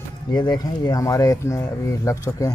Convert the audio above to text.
ये देखें, ये हमारे इतने अभी लग चुके हैं।